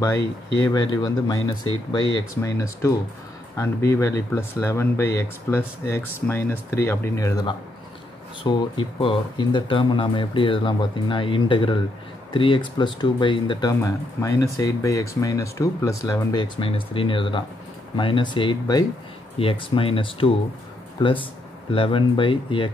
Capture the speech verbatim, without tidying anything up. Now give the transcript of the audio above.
By a value வந்து minus eight by x minus two and b value plus eleven by x plus x minus three அப்படின்னு எழுதலாம். So இப்போது இந்த டேர்மை நாம் எப்படி எழுதலாம் பார்த்தீங்கன்னா, integral three x plus two by இந்த டேர்மை minus eight by x minus two plus eleven by x minus த்ரீன்னு எழுதலாம். Minus eight by x minus two plus eleven by x.